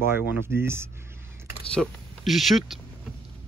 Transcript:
Buy one of these. So you should.